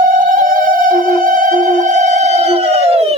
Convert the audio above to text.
(no speech)